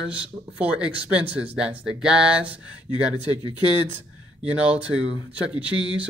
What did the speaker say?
for expenses. That's the gas. You got to take your kids, you know, to Chuck E. Cheese.